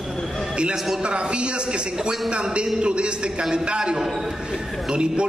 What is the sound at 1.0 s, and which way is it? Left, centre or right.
A man's voice, right.